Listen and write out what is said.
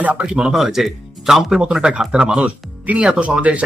আপনার কি মনে হয় যে ট্রাম্পের মতন একটা ঘাটতেরা মানুষ তিনি এত সহজে এসে